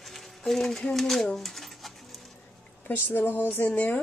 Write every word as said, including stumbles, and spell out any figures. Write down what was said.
I mean, who knew? Push the little holes in there.